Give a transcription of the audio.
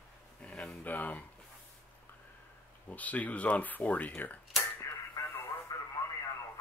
And we'll see who's on 40 here.